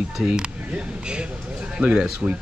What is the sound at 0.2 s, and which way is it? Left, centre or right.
Speech, right.